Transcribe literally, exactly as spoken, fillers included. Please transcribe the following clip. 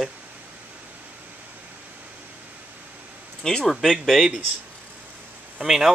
These were big babies. I mean, I